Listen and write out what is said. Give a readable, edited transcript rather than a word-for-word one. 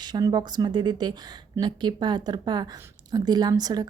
बॉक्समध्ये देते, नक्की पहा. तर पहा, अगदी लांबसडक.